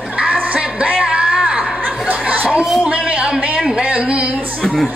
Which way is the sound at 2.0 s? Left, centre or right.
Right.